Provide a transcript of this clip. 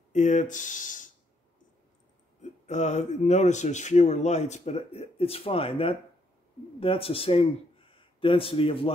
It's notice there's fewer lights, but it's fine. That's the same density of light.